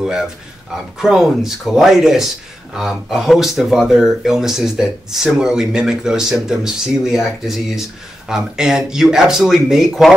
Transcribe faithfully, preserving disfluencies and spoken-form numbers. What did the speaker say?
Who have um, Crohn's, colitis, um, a host of other illnesses that similarly mimic those symptoms, celiac disease, um, and you absolutely may qualify.